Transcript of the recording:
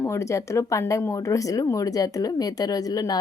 3 జతలు, పండగ 3 రోజులు 3 జతలు, మిగతా రోజుల్లో.